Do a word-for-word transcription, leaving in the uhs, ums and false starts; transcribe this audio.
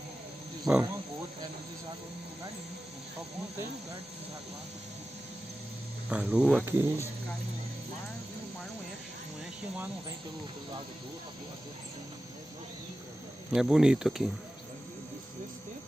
Bom. Uma gota, é, não deságua em lugar nenhum. Não tem lugar de desaguar. A lua aqui. Cai no mar e o mar não enche. Não enche e o mar não vem pelo, pelo água doce, a doce. É bonito aqui.